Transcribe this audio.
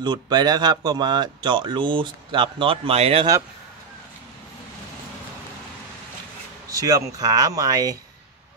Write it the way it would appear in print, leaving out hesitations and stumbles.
หลุดไปนะครับ ก็มาเจาะรูกับน็อตใหม่นะครับ เชื่อมขาใหม่